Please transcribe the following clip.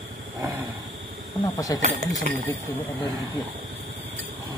Kenapa saya tidak bisa mendeteksi energi Tirto?